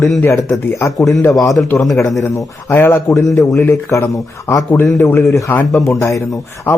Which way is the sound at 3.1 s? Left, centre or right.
Left.